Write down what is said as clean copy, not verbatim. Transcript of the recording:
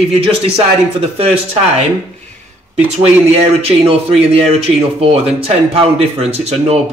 If you're just deciding for the first time between the Aeroccino 3 and the Aeroccino 4, then £10 difference, it's a no